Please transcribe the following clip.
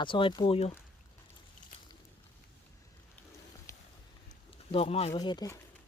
ซอยปูอยู่ ดอกน้อยบ่เฮ็ดเด้